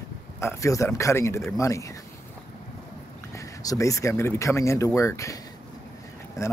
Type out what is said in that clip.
feels that I'm cutting into their money. So basically, I'm going to be coming into work, and then